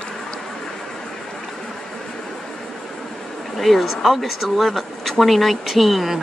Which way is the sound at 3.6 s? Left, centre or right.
Centre.